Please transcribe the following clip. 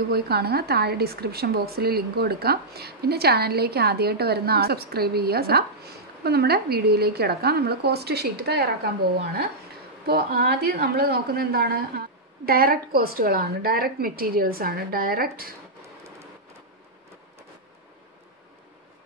പോയി കാണുക. താഴെ ഡിസ്ക്രിപ്ഷൻ ബോക്സിൽ ലിങ്ക് കൊടുക്കാം. പിന്നെ ചാനലിലേക്ക് ആദ്യമായിട്ട് വരുന്ന ആൾ സബ്സ്ക്രൈബ് ചെയ്യുക. അപ്പോൾ നമ്മുടെ വീഡിയോയിലേക്ക് കിടക്കാം. നമ്മൾ കോസ്റ്റ് ഷീറ്റ് തയ്യാറാക്കാൻ പോവുകയാണ്. അപ്പോൾ ആദ്യം നമ്മൾ നോക്കുന്നത് എന്താണ്? ഡയറക്റ്റ് കോസ്റ്റുകളാണ്, ഡയറക്റ്റ് മെറ്റീരിയൽസ് ആണ്. ഡയറക്റ്റ്